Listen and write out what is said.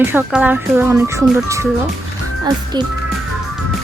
সকাল আসলে অনেক সুন্দর ছিল। আজকে।